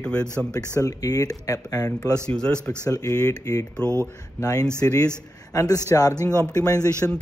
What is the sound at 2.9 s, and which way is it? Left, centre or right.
Speech, left.